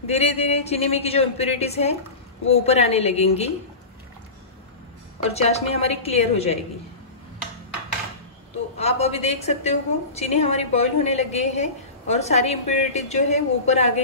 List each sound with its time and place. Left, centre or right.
0.0 s a woman's voice: centre
5.3 s a woman's voice: centre
8.7 s a woman's voice: centre